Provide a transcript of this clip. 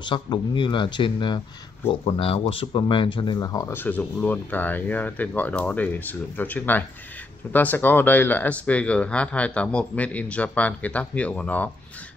Sắc đúng như là trên bộ quần áo của Superman, cho nên là họ đã sử dụng luôn cái tên gọi đó để sử dụng cho chiếc này. Chúng ta sẽ có ở đây là SPGH281 Made in Japan, cái tác hiệu của nó.